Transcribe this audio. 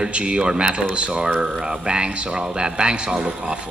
Energy or metals or banks or all that. Banks all look awful.